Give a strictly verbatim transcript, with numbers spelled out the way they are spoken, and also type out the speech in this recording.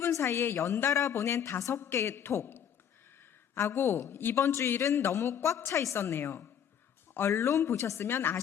분 사이에 연달아 보낸 다섯 개의 톡 하고 이번 주일은 너무 꽉 차 있었네요. 언론 보셨으면.